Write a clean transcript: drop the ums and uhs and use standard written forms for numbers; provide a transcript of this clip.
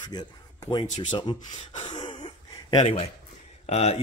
Forget points or something. Anyway,